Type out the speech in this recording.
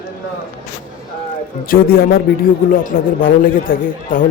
যদি আমার ভিডিওগুলো আপনাদের ভালো লেগে থাকে তাহলে।